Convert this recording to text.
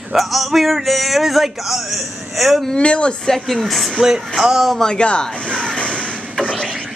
It was like a millisecond split. Oh my god.